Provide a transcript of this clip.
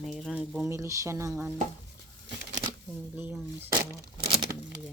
Mayroon, bumili siya ng ano. Bumili yung asawa ko. Ayan.